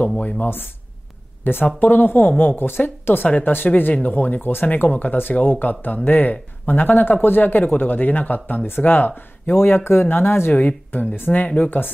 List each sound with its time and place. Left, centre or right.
1.4 s speech: left
4.6 s speech: left
10.9 s speech: left